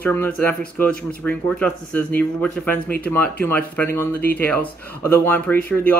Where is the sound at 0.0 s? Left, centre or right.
Centre.